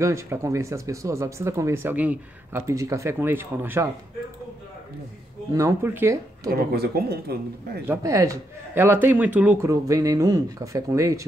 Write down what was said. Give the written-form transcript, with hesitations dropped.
Para convencer as pessoas? Ela precisa convencer alguém a pedir café com leite pão na chapa? Não, porque é uma coisa comum, todo mundo pede. Já pede. Ela tem muito lucro vendendo um café com leite,